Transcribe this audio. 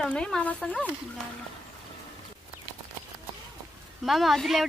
आउनु है मामासँग। मामा हजुरलाई।